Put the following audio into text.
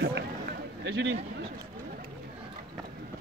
Et Julie.